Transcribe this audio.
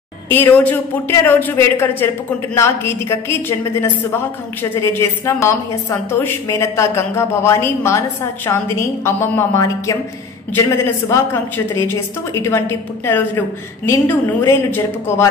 ఈ రోజు పుట్టినరోజు వేడుకలు జరుపుకుంటున్న గీతికకి జన్మదిన శుభాకాంక్షలు తెలియజేసిన మామయ్య సంతోష్, మేనత్త గంగా భవానీ, మానస చాందిని, అమ్మమ్మ మాణిక్యం జన్మదిన శుభాకాంక్షలు తెలియజేస్తూ ఇటువంటి పుట్టినరోజులు నిండు నూరేళ్లు జరుపుకోవాలి.